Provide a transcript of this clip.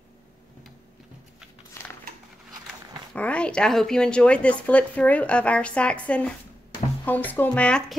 All right, I hope you enjoyed this flip through of our Saxon Homeschool Math Kit.